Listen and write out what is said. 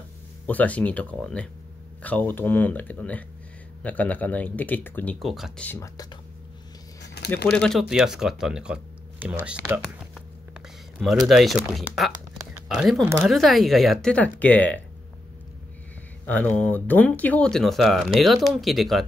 お刺身とかをね、買おうと思うんだけどね。なかなかないんで、結局肉を買ってしまったと。で、これがちょっと安かったんで買ってました。丸大食品。あ、あれも丸大がやってたっけ？ドンキホーテのさ、メガドンキで買っ